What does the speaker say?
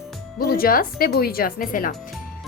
Bulacağız ve boyayacağız mesela.